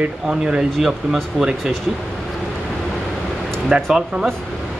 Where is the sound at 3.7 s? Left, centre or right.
Centre.